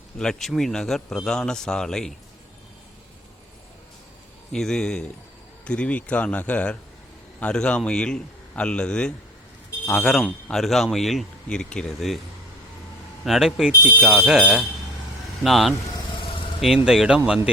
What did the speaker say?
லட்சுமி நகர் பிரதான சாலை. இது திருவிக நகர் அருகாமையில் அல்லது அகரம் அருகாமையில் இருக்கிறது. நடைப்பயிற்சிக்காக நான் இந்த இடம் வந்தேன்.